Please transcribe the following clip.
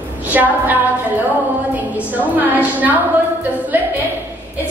Shout out, hello, thank you so much. Now I'm going to flip it.